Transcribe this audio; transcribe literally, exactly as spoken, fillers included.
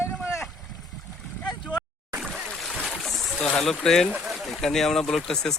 তো hello friend, এখানে আমরা ব্লগটা শেষ।